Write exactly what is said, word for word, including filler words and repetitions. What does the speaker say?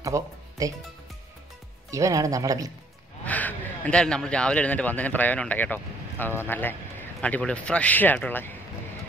അപ്പോൾ ദേ ഇവനാണ് നമ്മുടെ മീൻ. എന്തായാലും നമ്മൾ രാവിലെ എഴുന്നേറ്റ് വന്നതിന് പ്രയോജനം ഉണ്ടായി കേട്ടോ. നല്ല അടിപൊളി ഫ്രഷ് ആയിട്ടുള്ള.